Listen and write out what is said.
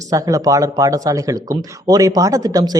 சகல பாலர் பாடசாலைகளுக்கும் ஒரே பாடத்திட்டம்.